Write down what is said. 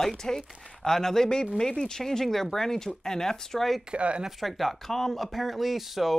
Lightake. Now they may be changing their branding to NF Strike, nfstrike.com apparently, so